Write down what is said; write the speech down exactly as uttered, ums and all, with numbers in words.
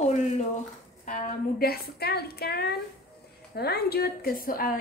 Uh, mudah sekali kan? Lanjut ke soal.